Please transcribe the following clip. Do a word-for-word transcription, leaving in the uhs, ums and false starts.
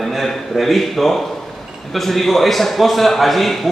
Tener previsto. Entonces digo, esas cosas allí.